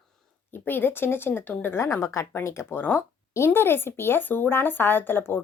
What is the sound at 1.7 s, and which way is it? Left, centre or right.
Speech, left.